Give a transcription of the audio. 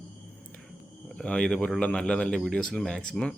ഇതുപോലുള്ള നല്ല നല്ല വീഡിയോസിൽ മാക്സിമം.